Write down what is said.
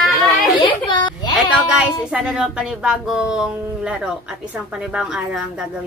Ito guys, isa na naman panibagong laro at isang panibagong araw ang gagawin.